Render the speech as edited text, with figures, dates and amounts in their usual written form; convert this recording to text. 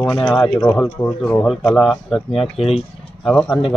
लोगों ने आज रोहल खुर्द, रोहल कला, रतनिया खेड़ी एवं अन्य।